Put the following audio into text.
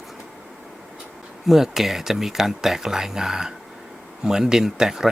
เมื่อแก่จะมีการแตกลายงา เหมือนดินแตกระ